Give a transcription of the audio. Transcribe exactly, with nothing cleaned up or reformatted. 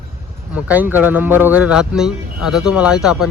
मग काहींकडं नंबर वगैरे राहत नाही. आता तुम्हाला इथं आपण.